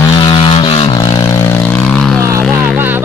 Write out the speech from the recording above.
Va, va, va.